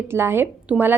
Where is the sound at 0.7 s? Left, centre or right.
Right.